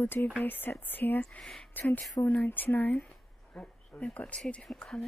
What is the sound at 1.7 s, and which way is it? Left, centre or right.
Speech, left.